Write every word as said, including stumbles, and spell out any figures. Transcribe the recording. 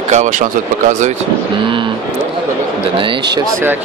Цікаво, що тут показують. Ммм, днище всяке.